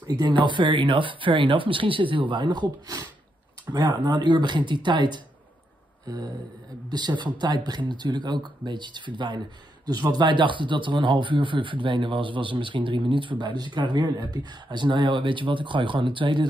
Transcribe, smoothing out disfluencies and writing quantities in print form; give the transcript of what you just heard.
Ik denk nou, fair enough, fair enough. Misschien zit er heel weinig op. Maar ja, na een uur begint die tijd, het besef van tijd begint natuurlijk ook een beetje te verdwijnen. Dus wat wij dachten dat er een half uur verdwenen was, was er misschien 3 minuten voorbij. Dus ik krijg weer een appie. Hij zei, nou ja, weet je wat, ik gooi gewoon een tweede.